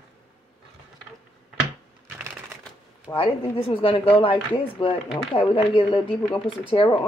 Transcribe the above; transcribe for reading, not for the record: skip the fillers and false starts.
Well, I didn't think this was going to go like this, but okay, we're going to get a little deeper. We're going to put some tarot